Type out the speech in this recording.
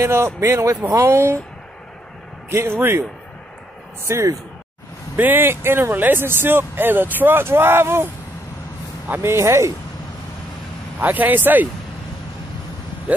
Being away from home gets real. Seriously. Being in a relationship as a truck driver, I mean, hey, I can't say.